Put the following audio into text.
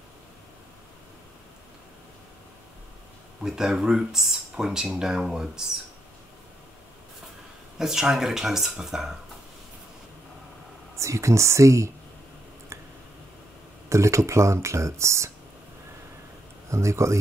With their roots pointing downwards. Let's try and get a close-up of that. So you can see the little plantlets, and they've got these